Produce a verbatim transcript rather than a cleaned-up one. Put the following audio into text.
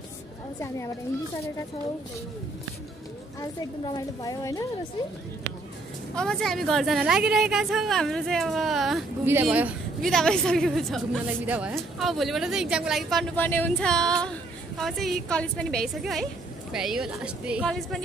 अब चाहिँ हामी यहाँबाट हिँडिसकेका छौँ। आज चाहिँ एकदम रमाइलो भयो होइन रोशनी? अब चाहिँ हामी घर जान लागिरहेका छौँ। हाम्रो चाहिँ अब बिदा भयो। बिदा भइसकेको छ। घुम्नलाई बिदा भयो। अब भोलिबाट चाहिँ इक्जामको लागि पढ्नुपर्ने हुन्छ। अब चाहिँ कलेज पनि भ्याइसक्यो है। भ्याइयो, last day. College पनि।